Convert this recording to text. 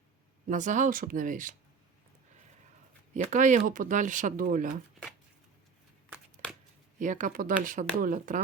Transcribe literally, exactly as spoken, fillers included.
На загал, щоб не вийшло. Яка його подальша доля? Яка подальша доля Трампа?